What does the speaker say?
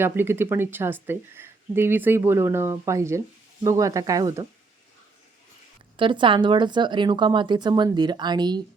आपली किती पण इच्छा असते, देवीचंही बोलवणं पाहिजे. बघू आता काय होतं. तर चांदवडचं रेणुका मातेचं मंदिर आणि.